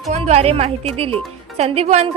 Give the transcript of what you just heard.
फोनद्वारे माहिती दिली. संदीप.